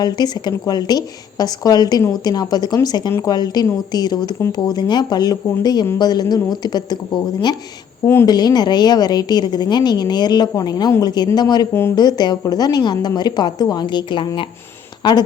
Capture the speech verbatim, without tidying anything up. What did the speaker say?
Quality, second quality. First quality நூற்றி நாற்பதுக்கும் second quality நூற்றி இருபதுக்கும் போகுதுங்க. பல்லு பூண்டு எண்பதுலேருந்து நூற்றி பத்துக்கு போகுதுங்க. பூண்டுலேயும் நிறையா வெரைட்டி இருக்குதுங்க. நீங்கள் நேரில் போனீங்கன்னா உங்களுக்கு எந்த மாதிரி பூண்டு தேவைப்படுதோ நீங்கள் அந்த மாதிரி பார்த்து வாங்கிக்கலாங்க. அடுத்து.